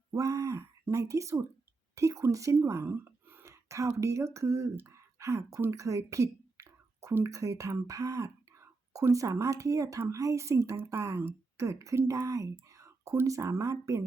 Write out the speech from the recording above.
ว่าในที่สุดที่คุณสิ้นหวัง ข่าวดีก็คือ หากคุณเคยผิด คุณเคยทำพลาด คุณสามารถที่จะทำให้สิ่งต่างๆ เกิดขึ้นได้ คุณสามารถเปลี่ยน